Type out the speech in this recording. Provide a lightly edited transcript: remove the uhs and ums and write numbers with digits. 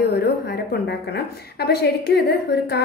ഒരു അരപ്പുണ്ടാക്കണം. അപ്പോൾ ശരിക്കും ഇത് ഒരു